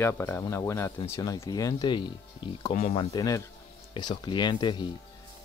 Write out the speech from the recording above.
Para una buena atención al cliente y cómo mantener esos clientes y